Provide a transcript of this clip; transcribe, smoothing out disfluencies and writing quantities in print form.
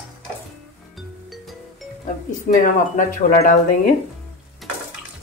अब इसमें हम अपना छोला डाल देंगे।